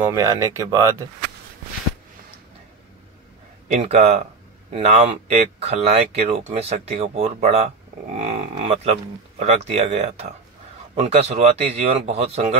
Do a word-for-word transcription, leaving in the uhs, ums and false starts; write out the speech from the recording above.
में आने के बाद इनका नाम एक खलनायक के रूप में शक्ति कपूर बड़ा मतलब रख दिया गया था। उनका शुरुआती जीवन बहुत संघर्ष।